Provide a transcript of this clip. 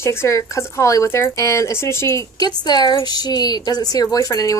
She takes her cousin Holly with her, and as soon as she gets there, she doesn't see her boyfriend anymore.